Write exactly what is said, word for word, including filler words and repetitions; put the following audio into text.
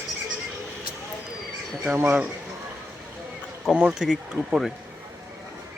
এটা আমার কোমর থেকে একটু উপরে।